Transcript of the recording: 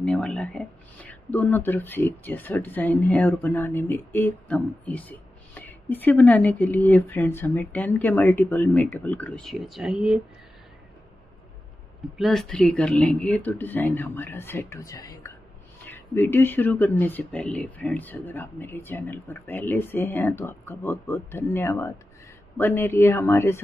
वाला है। दोनों तरफ से एक जैसा डिज़ाइन है और बनाने में एकदम इजी। इसे बनाने के लिए फ्रेंड्स हमें 10 के मल्टीपल में डबल क्रोशिया चाहिए, +3 कर लेंगे तो डिज़ाइन हमारा सेट हो जाएगा। वीडियो शुरू करने से पहले फ्रेंड्स, अगर आप मेरे चैनल पर पहले से हैं तो आपका बहुत बहुत धन्यवाद। बने रहिए हमारे साथ।